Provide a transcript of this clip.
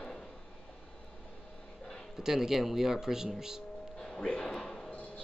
But then again, we are prisoners. Red.